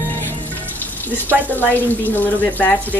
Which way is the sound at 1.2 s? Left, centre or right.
Left.